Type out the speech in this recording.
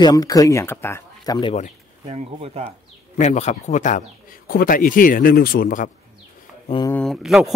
เครื่องอีหยังครับตา จำได้บ่นี่ เครื่องคูโบต้า แม่นบ่ครับ คูโบต้า คูโบต้า ET เนี่ย 110 บ่ครับ อ๋อ แล้ว